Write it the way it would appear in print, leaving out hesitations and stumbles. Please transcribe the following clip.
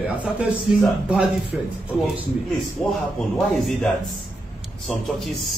I started seeing Sir. bad effect towards me. Please, what happened? Why is it that some churches